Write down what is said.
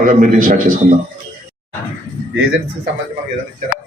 Meeting start చేసుకుందాం. ఏజెన్సీకి సంబంధించి మనకి ఏదైనా ఇచ్చారా?